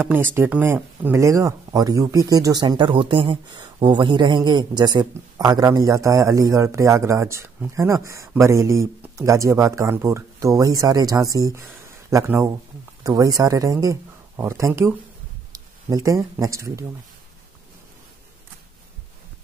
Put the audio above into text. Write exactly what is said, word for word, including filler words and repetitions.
अपने स्टेट में मिलेगा और यूपी के जो सेंटर होते हैं वो वहीं रहेंगे, जैसे आगरा मिल जाता है, अलीगढ़, प्रयागराज, है ना, बरेली, गाजियाबाद, कानपुर, तो वही सारे, झांसी, लखनऊ, तो वही सारे रहेंगे। और thank you, मिलते हैं नेक्स्ट वीडियो में।